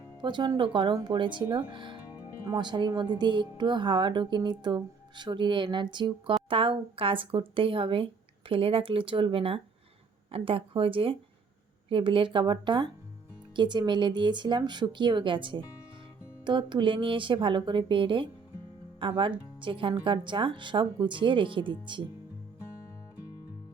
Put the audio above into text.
প্রচণ্ড গরম পড়েছিল, মশারির মধ্যে দিয়ে একটুও হাওয়া ঢোকেনি, তো শরীরে এনার্জিও কম, তাও কাজ করতেই হবে, ফেলে রাখলে চলবে না। আর দেখো যে টেবিলের কাভারটা কেচে মেলে দিয়েছিলাম, শুকিয়েও গেছে। তো তুলে নিয়ে এসে ভালো করে পেরে আবার যেখানকার যা সব গুছিয়ে রেখে দিচ্ছি।